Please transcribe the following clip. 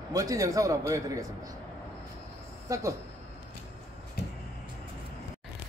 멋진 영상으로 한번 보여드리겠습니다. 싹!